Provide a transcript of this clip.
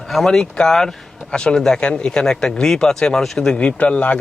আমার এই কার আসলে দেখেন এখানে একটা গ্রিপ আছে, মানুষ কিন্তু গ্রিপটা।